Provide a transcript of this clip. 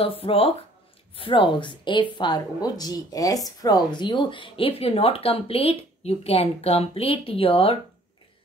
Frog, frogs, F-R-O-G-S, frogs. If you not complete, you can complete your.